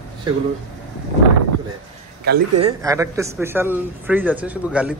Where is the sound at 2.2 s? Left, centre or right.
Right.